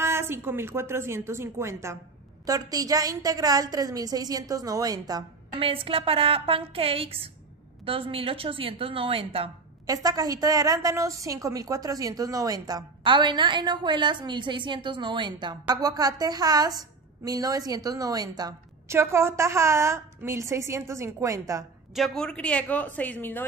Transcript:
5450. Tortilla integral 3690. Mezcla para pancakes 2890. Esta cajita de arándanos 5490. Avena en hojuelas 1690. Aguacate Hass 1990. Choco tajada 1650. Yogur griego 6900.